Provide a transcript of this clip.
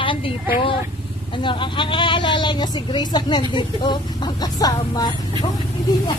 Andito. Ano, ang aalala niya si Grace ang nandito, ang kasama. Oh, hindi niya.